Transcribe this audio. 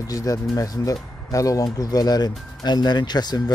Gizlədilməsində əli olan qüvvələrin əllərin kəsin.